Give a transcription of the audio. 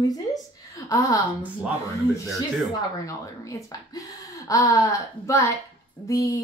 Noises. Slobbering a bit there, too. She's slobbering all over me. It's fine. But the